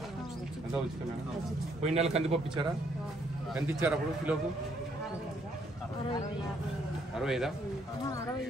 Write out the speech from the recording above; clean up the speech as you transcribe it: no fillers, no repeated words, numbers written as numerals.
ఎంత ఉచితమేనా? పోయిన నెల కందిపప్పు ఇచ్చారా? ఎంత ఇచ్చారు అప్పుడు కిలోకు? 65?